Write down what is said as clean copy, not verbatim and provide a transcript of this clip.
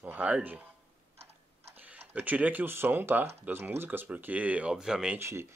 No hard. Eu tirei aqui o som, tá? Das músicas, porque, obviamente,